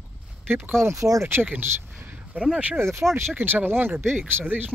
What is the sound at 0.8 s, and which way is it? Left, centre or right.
Speech, right.